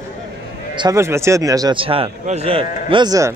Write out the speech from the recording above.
شحال باش بعتي هاد النعجات؟ شحال؟ مازال. مازال.